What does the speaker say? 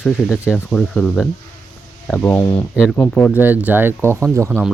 সেটা চেঞ্জ করে ফেলবেন। এবং এরকম পর্যায়ে যায় কখন, যখন আমরা